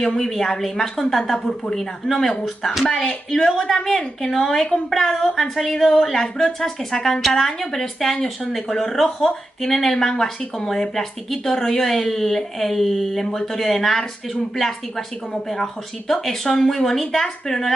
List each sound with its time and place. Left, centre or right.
0.0 s a woman's voice: centre
2.9 s speech: left
3.3 s a woman's voice: centre
5.8 s a woman's voice: centre
6.2 s a woman's voice: centre